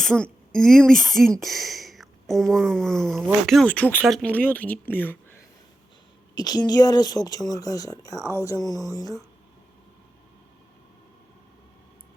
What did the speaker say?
İyi misin? Aman aman aman. Marquinhos çok sert vuruyor da gitmiyor. İkinci yere sokacağım arkadaşlar. Yani alacağım onu oyuna.